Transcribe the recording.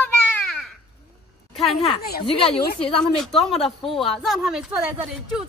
看看一个游戏让他们多么的服我，让他们坐在这里就。